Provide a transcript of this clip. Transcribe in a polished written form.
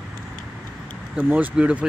The most beautiful.